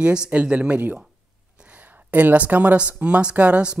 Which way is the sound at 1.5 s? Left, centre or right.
Right.